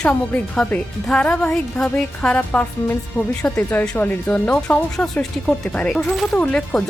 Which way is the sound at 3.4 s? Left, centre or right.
Centre.